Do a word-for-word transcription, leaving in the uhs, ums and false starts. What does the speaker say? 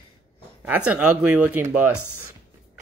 That's an ugly looking bus.